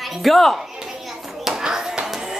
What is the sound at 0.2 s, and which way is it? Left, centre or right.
Speech, centre.